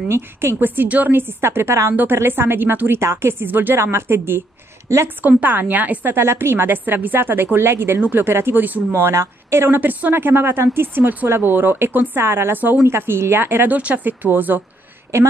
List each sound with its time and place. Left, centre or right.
0.1 s a woman's voice: right
3.0 s a woman's voice: right
3.7 s speech: right
5.4 s a woman's voice: right
9.0 s a woman's voice: right
12.2 s a woman's voice: right
13.7 s speech: right